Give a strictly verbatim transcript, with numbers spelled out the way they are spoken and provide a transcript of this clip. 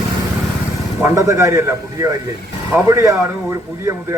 പണ്ടത്തെ കാര്യമല്ല, പുതിയ കാര്യമായി. അവിടെയാണ് ഒരു പുതിയ മുദ്ര.